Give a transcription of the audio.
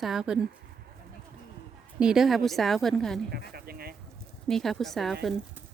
สาวเพิ่น นี่เด้อค่ะผู้สาวเพิ่นค่ะนี่ กลับยังไง นี่ค่ะผู้สาวเพิ่น